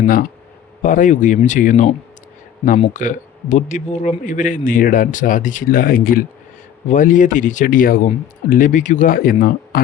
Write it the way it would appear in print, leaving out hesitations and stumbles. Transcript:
എന്ന് പറയുകയും ചെയ്യുന്നു. നമുക്ക് ബുദ്ധിപൂർവം ഇവരെ നേരിടാൻ സാധിച്ചില്ല എങ്കിൽ വലിയ തിരിച്ചടിയാകും ലഭിക്കുക എന്ന്.